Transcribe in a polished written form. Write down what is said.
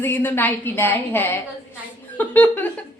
কিন্তু নাইটি নাই। হ্যাঁ।